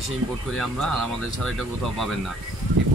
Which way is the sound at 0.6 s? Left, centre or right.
Centre.